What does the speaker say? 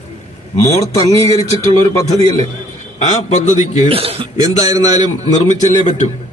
മോർത്ത് അംഗീകരിച്ചിട്ടുള്ള ഒരു പദ്ധതിയല്ലേ? ആ പദ്ധതിക്ക് എന്തായിരുന്നാലും നിർമ്മിച്ചല്ലേ പറ്റൂ.